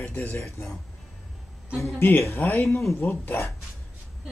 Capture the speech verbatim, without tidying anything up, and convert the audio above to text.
Deserto, não. Embirrar e não vou dar.